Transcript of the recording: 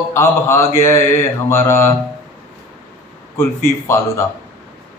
अब आ गया है हमारा कुल्फी फालूदा।